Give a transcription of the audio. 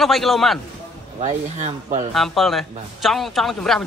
វាយគីឡូម៉ាន វាយ57 57ណាចង់ជម្រះ។